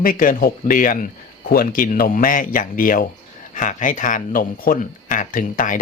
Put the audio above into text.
ไม่เกิน 6 เดือน ควรกินนมแม่อย่างเดียว หากให้ทานนมข้นอาจถึงตาย